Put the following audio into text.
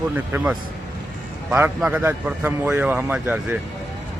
Famous, ભારતમાં કદાચ પ્રથમ હોય એવા સમાચાર છે.